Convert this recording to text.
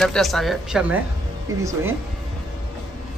လက်တက်စာရွက်ဖြတ်မယ်ပြီးပြီဆိုရင်။